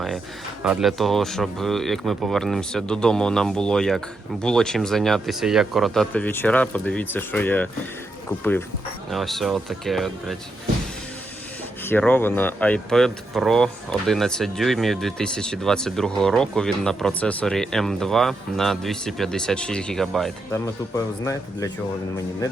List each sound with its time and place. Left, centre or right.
0.6 s speech: centre
9.0 s speech: centre
11.9 s speech: centre
20.9 s speech: centre